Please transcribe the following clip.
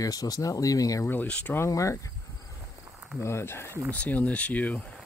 So it's not leaving a really strong mark, but you can see on this yew,